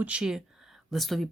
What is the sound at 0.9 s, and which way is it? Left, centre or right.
Speech, centre.